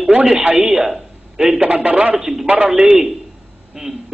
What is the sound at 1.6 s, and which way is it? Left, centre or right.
Speech, right.